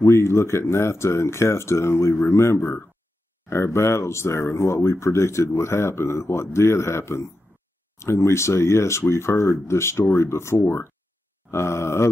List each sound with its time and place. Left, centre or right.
0.0 s speech: left